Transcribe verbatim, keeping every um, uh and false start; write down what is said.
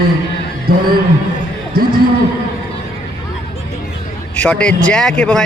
দলের দ্বিতীয় শটে জ্যাক এবং।